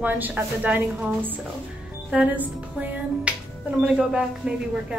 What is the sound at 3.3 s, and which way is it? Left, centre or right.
Finger snapping, centre.